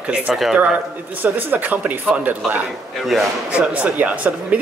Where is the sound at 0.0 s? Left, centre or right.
Centre.